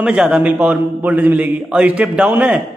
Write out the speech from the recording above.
हमें ज़्यादा power voltage मिलेगी, और स्टेप डाउन है।